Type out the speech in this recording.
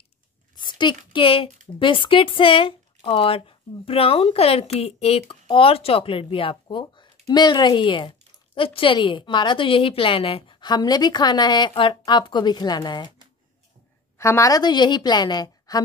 Stick के biscuits हैं और ब्राउन कलर की एक और चॉकलेट भी आपको मिल रही है। तो चलिए, हमारा तो यही प्लान है, हमने भी खाना है और आपको भी खिलाना है। हमारा तो यही प्लान है, हम।